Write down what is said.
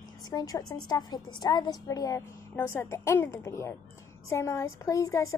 Screenshots and stuff at the start of this video and also at the end of the video. So guys, please go.